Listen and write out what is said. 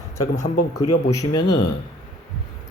자, 그럼 한번 그려보시면은.